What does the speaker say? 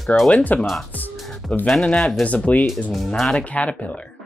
Grow into moths, but Venonat visibly is not a caterpillar.